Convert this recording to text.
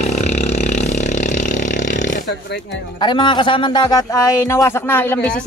Ari mga kasamang dagat ay nawasak na ilang beses.